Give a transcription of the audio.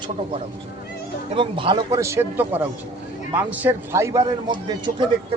ছোট করা উচিত এবং ভালো করে সেদ্ধ করা উচিত। মাংসের ফাইবারের মধ্যে চোখে দেখতে।